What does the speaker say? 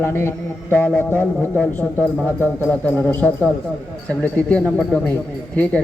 Planet, তল অতল, ভূতল, সুতল, মহাতল, তলাতল, রসাতল, সেগুলো তৃতীয় নম্বর ডোমেন, 3।